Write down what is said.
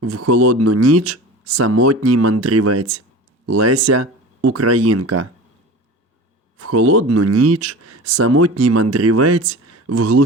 В холодну ніч самотній мандрівець. Леся Українка. В холодну ніч самотній мандрівець в